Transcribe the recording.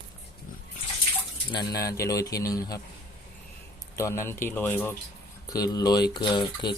นานๆจะโรยทีหนึ่งครับ ตอนนั้นที่โรยก็ คือโรยเกลือคือ